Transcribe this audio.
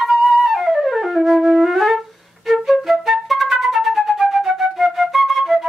(no speech)